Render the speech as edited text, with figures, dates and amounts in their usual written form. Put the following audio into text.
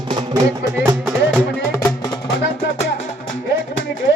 एक मिनिट, एक मिनिट, मदन तात्या, एक मिनिट.